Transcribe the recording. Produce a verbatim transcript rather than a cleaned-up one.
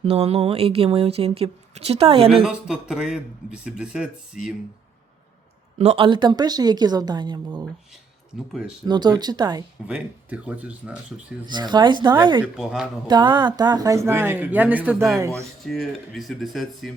Ну, ну, які мої оцінки? Читай, я не. дев'яносто три, вісімдесят сім. Ну, але там пише, яке завдання було. Ну пише. Ну, то Ви, читай. ви, ти хочеш знати, щоб всі знали. Хай знають. Як ти погано говориш. Та, та, хай Винік знають. Я не екзамену стидаюсь. знайомості вісімдесят сім.